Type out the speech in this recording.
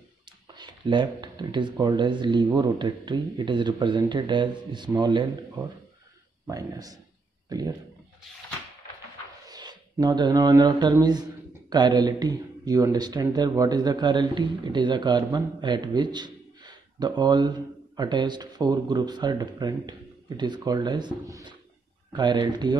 left, it is called as levorotatory. It is represented as small l or minus. Clear? Now the another term is chirality. You understand that what is the chirality? It is a carbon at which the all attached four groups are different. It is called as chirality.